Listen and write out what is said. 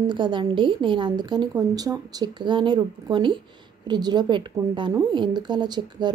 కదండి, నేను అందుకని కొంచెం చిక్కగానే రుబ్బుకొని ఫ్రిడ్జ్లో పెట్టుకుంటాను. ఎందుకు అలా చిక్కగా